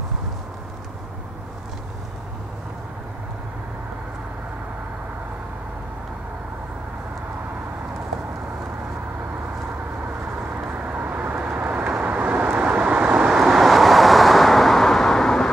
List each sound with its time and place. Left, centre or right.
10.9 s vehicle: right
13.4 s vehicle: centre